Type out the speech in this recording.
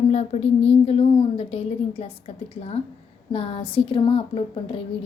படி நீங்களும் இந்த டெய்லரிங் கிளாஸ் கற்றுக்கலாம். நான் சீக்கிரமாக அப்லோட் பண்ணுற வீடியோ.